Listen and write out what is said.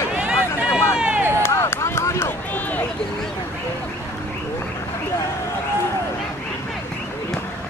Va, Mario.